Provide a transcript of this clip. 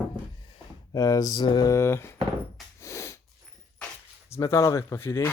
Z metalowych profili.